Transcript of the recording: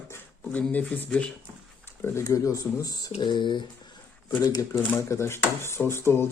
Bugün nefis bir, böyle görüyorsunuz, börek yapıyorum arkadaşlar. Soslu oldu.